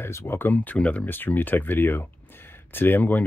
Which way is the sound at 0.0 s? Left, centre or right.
Left.